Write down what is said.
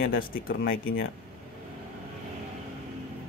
Ada stiker Nike-nya.